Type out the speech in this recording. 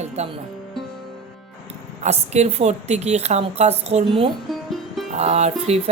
খেলতাম না। আজকের পর থাকি কাম কাজ করমু আর ফ্রি।